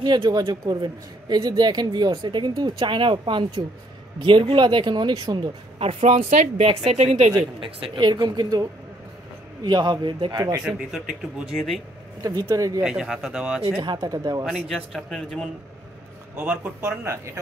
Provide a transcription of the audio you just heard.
নিয়ে যোগাযোগ করবেন। এই যে দেখেন ভিউয়ার্স, এটা কিন্তু চায়না পাঞ্চু, ঘেরগুলা দেখেন অনেক সুন্দর। আর front side back সাইডটা কিন্তু এই যে এরকম কিন্তু ইয়া হবে, দেখতে পাচ্ছেন। ভিতরটা একটু বুঝিয়ে দেই, এটা ভিতরে এই যে হাতা দেওয়া আছে, এই যে হাতাটা দেওয়া আছে, মানে জাস্ট আপনার যেমন ওভারকোট পরেন না, এটা।